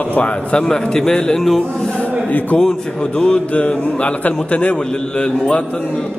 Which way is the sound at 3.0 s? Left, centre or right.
Centre.